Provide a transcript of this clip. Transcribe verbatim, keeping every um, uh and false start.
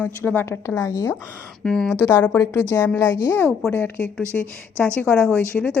হচ্ছিলো বাটারটা লাগিয়েও। তো তার উপর একটু জ্যাম লাগিয়ে উপরে আর কি একটু সেই চাঁচি করা হয়েছিল। তো।